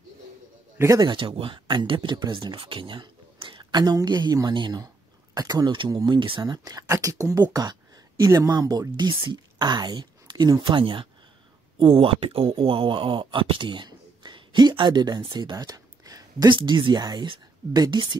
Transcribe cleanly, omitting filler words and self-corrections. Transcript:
Rigathi Gachagua and Deputy President of Kenya anaongea hii maneno akiwa na uchungu mwingi sana, akikumbuka ile mambo DCI ilimfanya apitie. He added and said that this DCI, the DCI.